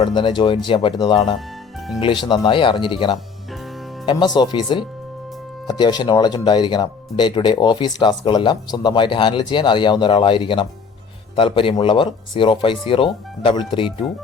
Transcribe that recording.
ഉടൻ തന്നെ ജോയിൻ ചെയ്യാൻ പറ്റുന്നതാണ്. ഇംഗ്ലീഷ് നന്നായി അറിഞ്ഞിരിക്കണം. എംഎസ് ഓഫീസിൽ അത്യാവശ്യം നോളജ് ഉണ്ടായിരിക്കണം. Day to day office ടാസ്കുകളെല്ലാം സ്വന്തമായിട്ട് ഹാൻഡിൽ ചെയ്യാൻ അറിയാവുന്ന ഒരാളായിരിക്കണം. താല്പര്യമുള്ളവർ 050332.